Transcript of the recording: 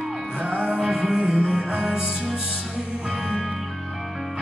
Have we the eyes to see?